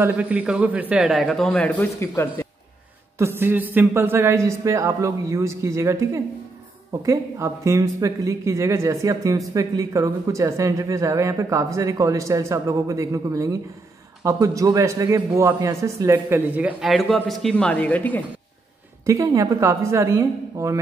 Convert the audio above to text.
वाले पे क्लिक करोगे फिर से ऐड आएगा, तो हम ऐड को स्किप करते हैं। तो सिंपल सा गाइज इस पे आप लोग यूज कीजिएगा, ठीक है। ओके, आप थीम्स पे क्लिक कीजिएगा। जैसे ही आप थीम्स पे क्लिक करोगे कुछ ऐसा इंटरफेस आएगा। यहाँ पे काफ़ी सारी कॉल स्टाइल्स आप लोगों को देखने को मिलेंगी। आपको जो बेस्ट लगे वो आप यहाँ से सिलेक्ट कर लीजिएगा। ऐड को आप स्किप मारिएगा, ठीक है। ठीक है, यहाँ पे काफ़ी सारी हैं और मैं